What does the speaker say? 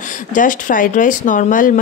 Just fried rice normal.